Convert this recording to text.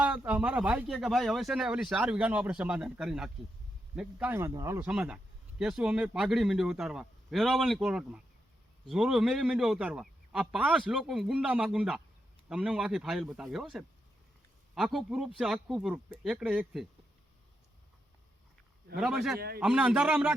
અમારા ભાઈ કહે કે ભાઈ, હવે છે ને ઓલી 4 વીઘાનું આપણે સમાધાન કરી નાખીએ. મેં કીધું, કાંઈ વાંધો નહીં, હાલો સમાધાન. કેસું અમે પાઘડી મીંડો ઉતારવા વેરાવળની કોર્ટમાં, જોરું અમે મીંડો ઉતારવા. આ પાંચ લોકો ગુંડામાં ગુંડા. તમને હું આખી ફાઇલ બતાવી હો સાહેબ, આખું પ્રૂફ છે, આખું પ્રૂફ એકડે એકથી, બરાબર છે. અમને અંધારામ.